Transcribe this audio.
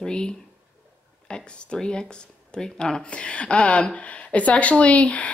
3X, 3X, 3, I don't know. It's actually